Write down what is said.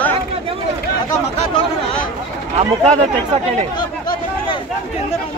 ಆ ಮುಖದ ತೆಗ್ಸಕ್ ಹೇಳಿ.